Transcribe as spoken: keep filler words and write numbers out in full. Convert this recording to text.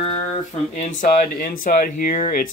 From inside to inside here, it's